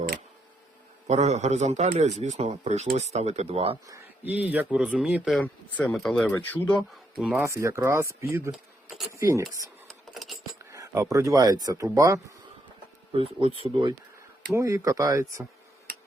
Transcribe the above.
По горизонталі, звісно, прийшлось ставити два. І, як ви розумієте, це металеве чудо у нас якраз під Фенікс. Продівається труба ось сюди, ну і катається.